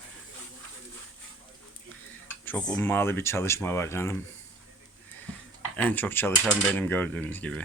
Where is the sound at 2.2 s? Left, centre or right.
Centre.